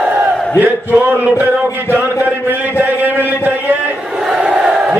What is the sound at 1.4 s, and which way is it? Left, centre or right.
Music, right.